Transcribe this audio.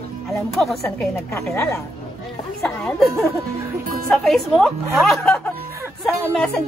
Alam ko kung saan kayo nagkakilala. Saan? Sa Facebook? Sa Messenger?